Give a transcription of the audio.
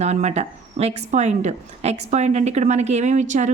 అనమాట. X point అంటే ఇక్కడ మనకి ఏమేమి ఇచ్చారు?